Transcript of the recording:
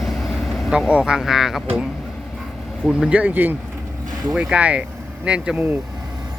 ต้องออกห่างๆครับผม ฝุ่นมันเยอะจริงๆ อยู่ใกล้ๆแน่นจมูก